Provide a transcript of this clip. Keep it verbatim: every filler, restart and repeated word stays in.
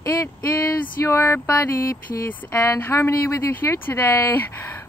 It is your buddy, Peace and Harmony, with you here today.